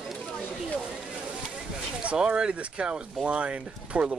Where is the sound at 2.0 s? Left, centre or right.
Right.